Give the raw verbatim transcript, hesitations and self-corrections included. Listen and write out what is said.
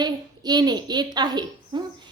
येणे, येत आहे. हं?